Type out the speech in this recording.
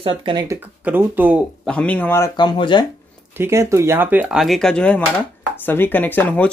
साथ कनेक्ट करूँ तो हमिंग हमारा कम हो जाए, ठीक है। तो यहाँ पे आगे का जो है हमारा सभी कनेक्शन हो।